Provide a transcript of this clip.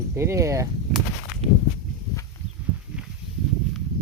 ધીરે.